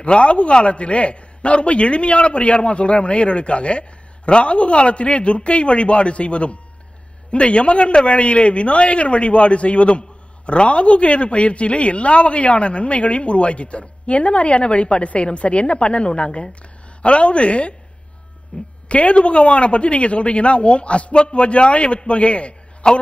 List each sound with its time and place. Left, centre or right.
0.0 s a man's voice: left